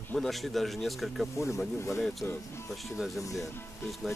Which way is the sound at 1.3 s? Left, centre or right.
Left.